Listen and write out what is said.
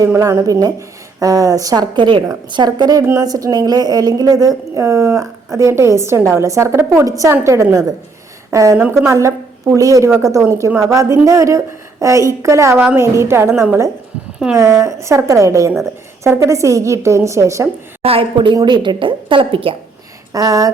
കഴിയുമ്പോഴാണ് പിന്നെ ശർക്കര ഇടണം. ശർക്കര ഇടുന്ന വെച്ചിട്ടുണ്ടെങ്കിൽ അല്ലെങ്കിൽ ഇത് അധികം ടേസ്റ്റ് ഉണ്ടാവില്ല. ശർക്കര പൊടിച്ചാണ് ഇടുന്നത്. നമുക്ക് നല്ല പുളി എരിവൊക്കെ തോന്നിക്കും. അപ്പോൾ അതിന്റെ ഒരു ഈക്വൽ ആവാൻ വേണ്ടിയിട്ടാണ് നമ്മൾ ശർക്കര ആഡ് ചെയ്യുന്നത്. ശർക്കര ചീകി ഇട്ടതിന് ശേഷം കായപ്പൊടിയും കൂടി ഇട്ടിട്ട് തിളപ്പിക്കാം.